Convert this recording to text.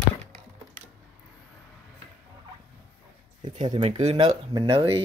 Tiếp theo thì mình cứ nới, mình nới.